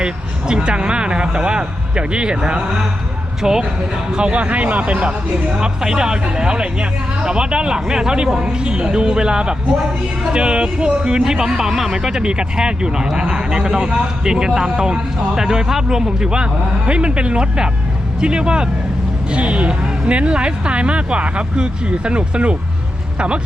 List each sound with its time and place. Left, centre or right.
0.0 s speech: right
4.1 s speech: right